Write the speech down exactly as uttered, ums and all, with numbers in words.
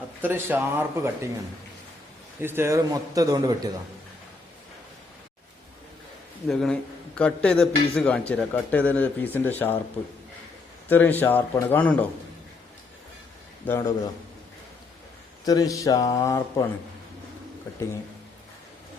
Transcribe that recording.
അത്രയും ഷാർപ്പ് കട്ടിങ്ങാണ്. ഈ സ്റ്റെയർ മൊത്തം ഇതുകൊണ്ട് വെട്ടിയതാണ്. ഇതൊക്കെ കട്ട് ചെയ്ത പീസ് കാണിച്ചു തരാം. കട്ട് ചെയ്ത പീസിന്റെ ഷാർപ്പ് ഇത്രയും ഷാർപ്പാണ്, കാണുന്നുണ്ടോ? ഇതാണ്ടോ, ഇതാ ഇത്രയും ഷാർപ്പാണ് കട്ടിങ്.